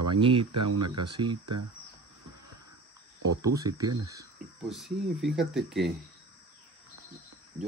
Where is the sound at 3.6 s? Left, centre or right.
Centre.